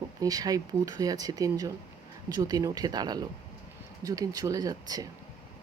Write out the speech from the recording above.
নেশায় বুঁদ হয়ে আছে তিনজন। যতীন উঠে দাঁড়ালো। যতীন চলে যাচ্ছে।